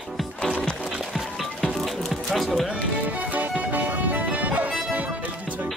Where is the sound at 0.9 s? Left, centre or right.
Centre.